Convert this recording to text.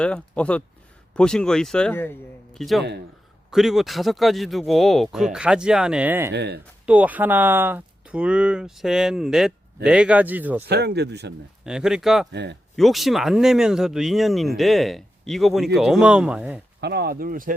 어서 보신 거 있어요? 예. 그죠? 예. 그리고 다섯 가지 두고 그 가지 안에 또 하나, 둘, 셋, 넷, 네 가지 줬어요. 사형제 두셨네. 예, 그러니까 욕심 안 내면서도 2년인데 이거 보니까 이게 지금 어마어마해. 하나, 둘, 셋.